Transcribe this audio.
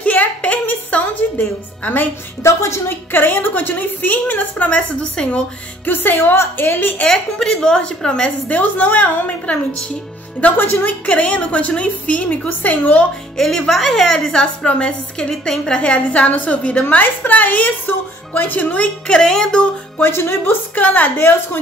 Que é permissão de Deus, amém? Então continue crendo, continue firme nas promessas do Senhor, que o Senhor, ele é cumpridor de promessas, Deus não é homem para mentir. Então continue crendo, continue firme, que o Senhor, ele vai realizar as promessas que ele tem para realizar na sua vida. Mas para isso, continue crendo, continue buscando a Deus,